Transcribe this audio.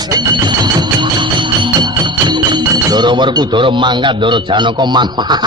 Ndara Werkudara mangkat, Ndara Janaka mangkat.